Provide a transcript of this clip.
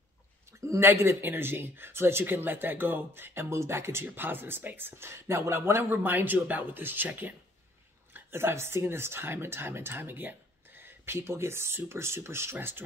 negative energy so that you can let that go and move back into your positive space. Now, what I want to remind you about with this check-in is I've seen this time and time and time again. People get super, super stressed during